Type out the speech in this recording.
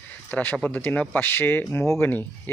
तर अशा पद्धतीनं 500 मोहगणी.